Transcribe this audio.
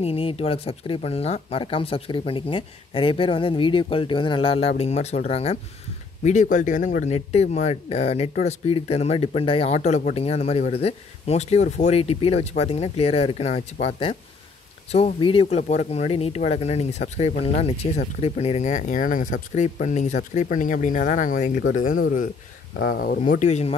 நீங்கள் நீட் வழக்கு சப்ஸ்கிரைப் பண்ணலாம், மறக்காமல் சப்ஸ்கிரைப் பண்ணிக்கோங்க. நிறைய பேர் வந்து இந்த வீடியோ குவாலிட்டி வந்து நல்லா இல்லை அப்படிங்கிற மாதிரி சொல்கிறாங்க. வீடியோ குவாலிட்டி வந்து உங்களோட நெட்டோட ஸ்பீடுக்கு தகுந்த மாதிரி டிபெண்ட் ஆகி ஆட்டோவில் போட்டிங்கன்னா அந்த மாதிரி வருது. மோஸ்ட்லி ஒரு 480pயில் வச்சு பார்த்தீங்கன்னா கிளியராக இருக்குது, நான் வச்சு பார்த்தேன். ஸோ வீடியோக்குள்ளே போகிறதுக்கு முன்னாடி நீட் வழக்குன்னு நீங்கள் சப்ஸ்கிரைப் பண்ணலாம், நிச்சயம் சப்ஸ்கிரைப் பண்ணிடுங்க. ஏன்னா நாங்கள் நீங்கள் சப்ஸ்கிரைப் பண்ணிங்க அப்படின்னா தான் நாங்கள் எங்களுக்கு ஒரு வந்து ஒரு மோட்டிவேஷன்.